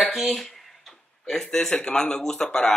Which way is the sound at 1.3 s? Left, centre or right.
Centre.